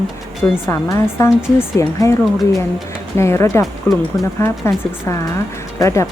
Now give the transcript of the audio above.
จนสามารถสร้างชื่อเสียงให้โรงเรียนในระดับกลุ่มคุณภาพการศึกษา ระดับ